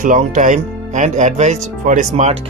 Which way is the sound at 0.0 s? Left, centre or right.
Right.